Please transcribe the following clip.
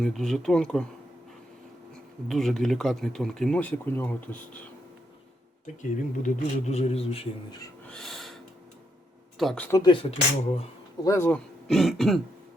Дуже тонко, дуже делікатний тонкий носик у нього. Тобто такий, він буде дуже-дуже різучий ніж. Так, 110 у нього лезо.